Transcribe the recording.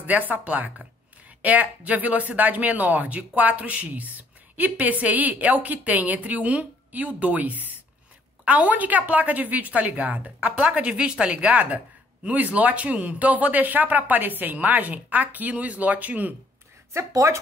Dessa placa é de velocidade menor, de 4x. E PCI é o que tem entre o 1 e o 2. Aonde que a placa de vídeo está ligada? A placa de vídeo está ligada no slot 1. Então eu vou deixar para aparecer a imagem aqui no slot 1. Você pode